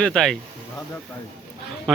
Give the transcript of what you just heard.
তাই। যা দেয় তাই।